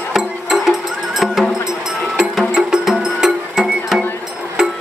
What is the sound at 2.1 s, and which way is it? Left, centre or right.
Music, centre.